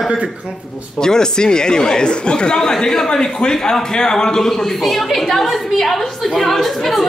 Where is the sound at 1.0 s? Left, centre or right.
Left.